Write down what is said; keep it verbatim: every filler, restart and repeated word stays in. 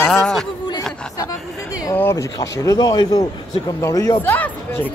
Si vous voulez, ça va vous aider. Oh, mais j'ai craché dedans, et tout. C'est comme dans le yacht. J'ai